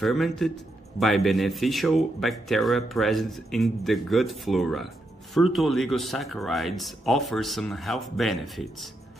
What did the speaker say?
Fermented by beneficial bacteria present in the gut flora. Fructooligosaccharides offer some health benefits.